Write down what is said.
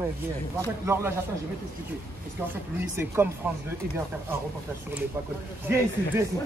En fait, l'horloge, attends, je vais t'expliquer. Parce qu'en fait, lui, c'est comme France 2, il vient faire un reportage sur les backward. Viens ici, viens ici.